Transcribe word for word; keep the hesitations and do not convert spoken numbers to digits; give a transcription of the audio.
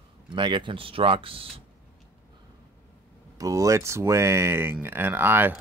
Mega Construx Blitzwing. And I